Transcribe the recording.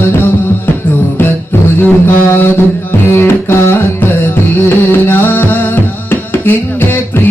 ലോകത്തൊരു കാതും കേൾക്കാത്തതില്ല. എന്റെ.